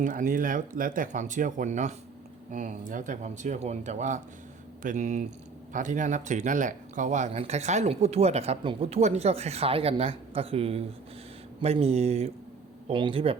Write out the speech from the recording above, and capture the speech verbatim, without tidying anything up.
อันนี้แล้วแล้วแต่ความเชื่อคนเนาะ อืมแล้วแต่ความเชื่อคนแต่ว่า เป็นพระที่น่านับถือนั่นแหละ ก็ว่างั้นคล้ายๆหลวงปู่ทวดนะครับ หลวงปู่ทวดนี่ก็คล้าย ๆกันนะ ก็คือ ไม่มี องค์ที่แบบ